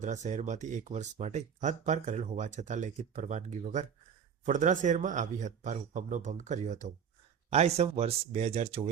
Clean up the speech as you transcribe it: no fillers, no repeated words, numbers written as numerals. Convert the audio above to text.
વડોદરા શહેરમાંથી એક વર્ષ માટે હદપાર કરેલ હોવા છતાં લેખિત પરવાનગી વગર વડોદરા શહેરમાં આવી હદપાર હુકમનો ભંગ કર્યો હતો. આ ઇસમ વર્ષ 2024.